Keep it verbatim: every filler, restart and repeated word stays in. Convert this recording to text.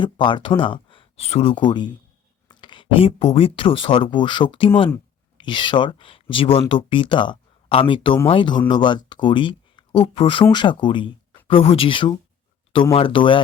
প্রার্থনা শুরু করি। হে পবিত্র সর্বশক্তিমান ঈশ্বর, জীবন্ত পিতা, আমি তোমায় ধন্যবাদ করি ও প্রশংসা করি। প্রভু যিশু, তোমার দয়া।